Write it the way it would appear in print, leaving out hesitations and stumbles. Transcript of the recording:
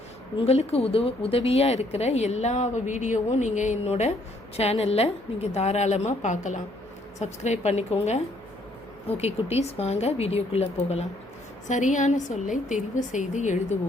உங்களுக்கு உதவியாக இருக்கிற எல்லா வீடியோவும் நீங்கள் என்னோடய சேனலில் நீங்கள் தாராளமாக பார்க்கலாம். சப்ஸ்கிரைப் பண்ணிக்கோங்க. ஓகே குட்டீஸ், வாங்க வீடியோக்குள்ளே போகலாம். சரியான சொல்லை தெரிவு செய்து எழுதுவோம்.